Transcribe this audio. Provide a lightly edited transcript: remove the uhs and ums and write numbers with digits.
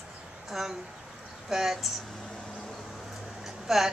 But